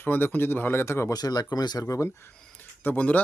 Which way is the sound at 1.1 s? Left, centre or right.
Left.